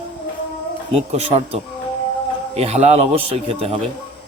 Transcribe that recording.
মুখ্য শর্ত। এই হালাল অবশ্যই খেতে হবে।